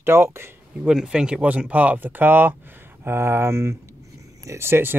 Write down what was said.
Stock, you wouldn't think it wasn't part of the car. It sits